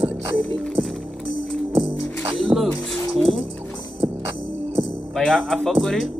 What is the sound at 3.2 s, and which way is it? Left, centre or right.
Speech, centre.